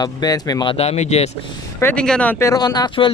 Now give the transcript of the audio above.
Bends, may mga damages. Pwedeng ganon, pero on actual